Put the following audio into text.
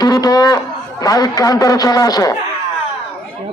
দ্রুত মাইক কাউন্টারে চলে আসো।